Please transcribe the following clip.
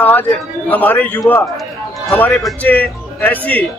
आज हमारे युवा, हमारे बच्चे ऐसी